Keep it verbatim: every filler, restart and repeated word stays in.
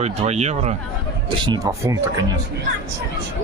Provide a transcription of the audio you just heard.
два евро, точнее два фунта, конечно.